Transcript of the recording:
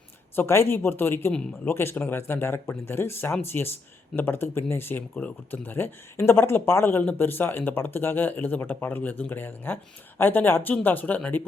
So கைதியை பொறுத்த வரைக்கும் லோகேஷ் கனகராஜ் தான் டைரக்ட் பண்ணியிருந்தார். சாம் சிஎஸ் இந்த படத்துக்கு பின்னணி இசையம் கொடுத்துருந்தாரு. இந்த படத்தில் பாடல்கள்னு பெருசாக இந்த படத்துக்காக எழுதப்பட்ட பாடல்கள் எதுவும் கிடையாதுங்க. அதை தாண்டி அர்ஜுன் தாஸோட நடிப்பு.